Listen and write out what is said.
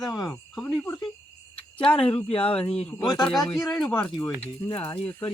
ખબર નહીં પડતી. 4 રૂપિયા આવે છે અહીંયા શું કરે? હું તાર કાચી રહીને પાડતી હોય છે. ના, એ કરી.